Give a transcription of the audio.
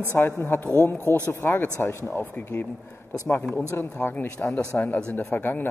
Zeiten hat Rom große Fragezeichen aufgegeben. Das mag in unseren Tagen nicht anders sein als in der Vergangenheit.